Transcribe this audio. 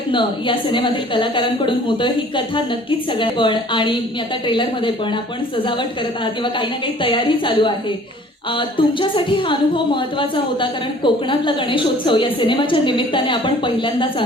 या सिनेमातील कलाकारांकडून होतं. ही कथा नक्कीच सगळ्या पण आणि मी आता ट्रेलरमध्ये पण आपण सजावट करत आहात किंवा काही ना काही तयारी चालू आहे. तुमच्यासाठी हा अनुभव महत्वाचा होता, कारण कोकणातला गणेशोत्सव या सिनेमाच्या निमित्ताने आपण पहिल्यांदाच.